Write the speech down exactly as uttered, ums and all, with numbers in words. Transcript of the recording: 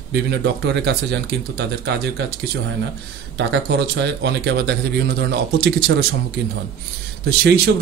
বিভিন্ন ডক্টরের কাছে যান, কিন্তু তাদের কাজের কাজ কিছু হয় না, টাকা খরচ হয়, অনেকে আবার দেখা যায় বিভিন্ন ধরনের অপচিকিৎসারও সম্মুখীন হন। তো সেই সব।